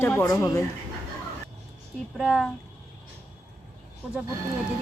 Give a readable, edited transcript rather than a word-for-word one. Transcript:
বড় হবে। পিঁপড়া, প্রজাপতি এদের।